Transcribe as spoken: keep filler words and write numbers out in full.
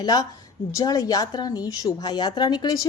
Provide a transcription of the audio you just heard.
પહેલા જળયાત્રાની શોભાયાત્રા નીકળે છે.